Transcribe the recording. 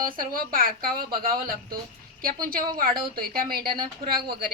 सर्व बारकावा बघावा लागतो की आपण जेव्हा वाढवतोय त्या मेंढ्यांना खुराक वगैरे.